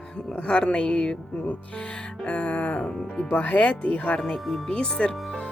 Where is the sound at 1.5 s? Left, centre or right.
Left.